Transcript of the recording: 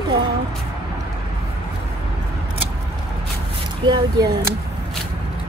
Rau dền.